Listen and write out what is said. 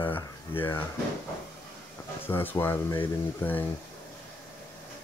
Yeah. So that's why I haven't made anything.